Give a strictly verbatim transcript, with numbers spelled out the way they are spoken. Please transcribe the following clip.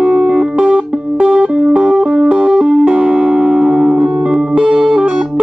(no speech)